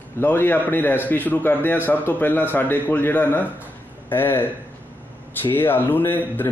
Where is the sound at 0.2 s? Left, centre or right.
Left.